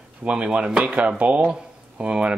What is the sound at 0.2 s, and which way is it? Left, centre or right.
Speech, right.